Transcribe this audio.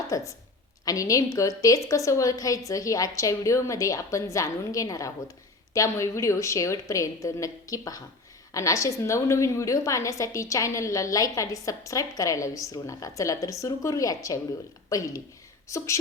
आणि नेमकं तेच कसं ओळखायचं हे आजच्या व्हिडिओमध्ये आपण जाणून घेणार आहोत. त्यामुळे व्हिडिओ शेवटपर्यंत नक्की पहा आणि असेच नवनवीन व्हिडिओ पाहण्यासाठी चॅनलला लाईक आणि सबस्क्राईब करायला विसरू नका. चला तर सुरू करूया आजच्या व्हिडिओला. पहिली सूक्ष्म.